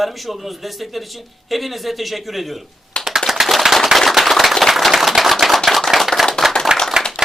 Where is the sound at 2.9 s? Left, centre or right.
Left.